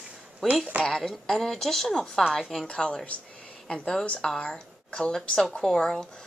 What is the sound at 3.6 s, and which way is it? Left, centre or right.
Speech, centre.